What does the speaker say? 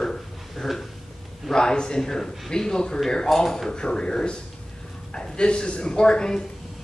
Her rise in her legal career, all of her careers. This is important.